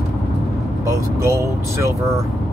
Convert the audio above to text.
Both gold, silver,